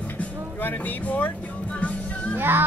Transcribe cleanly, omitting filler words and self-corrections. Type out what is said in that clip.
You want a kneeboard? Yeah.